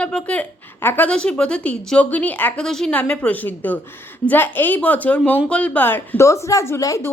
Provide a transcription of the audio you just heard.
পক্ষের একাদশী ব্রতটি যোগিনী একাদশী নামে প্রসিদ্ধ, যা এই বছর মঙ্গলবার 2রা জুলাই।